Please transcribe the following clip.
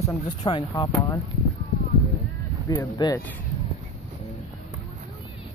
I'm just trying to hop on. Be a bitch.